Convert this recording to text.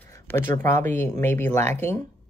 But you're probably maybe lacking.